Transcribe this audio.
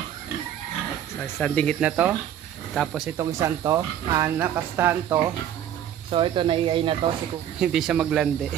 So isang dingit na to. Tapos itong isang to, nakastahan to. So ito na EI na to, hindi siya maglandi.